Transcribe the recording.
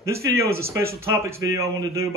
This video is a special topics video I want to do.